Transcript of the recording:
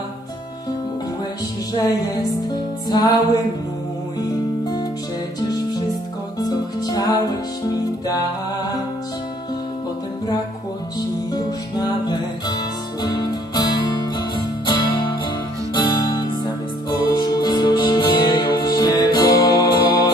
Mówiłeś, że jest cały mój. Przecież wszystko, co chciałeś mi dać, potem brakło ci już nawet słów. Zamiast oczu, co śmieją się.